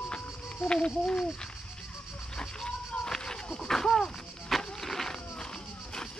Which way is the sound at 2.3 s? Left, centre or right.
Centre.